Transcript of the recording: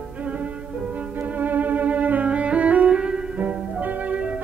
(no speech)